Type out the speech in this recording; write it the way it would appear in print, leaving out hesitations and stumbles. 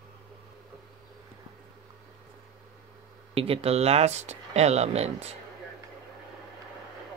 We get the last element.